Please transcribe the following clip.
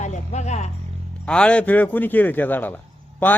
आल्यात बघा. आळे फिळे कुणी केले त्या झाडाला?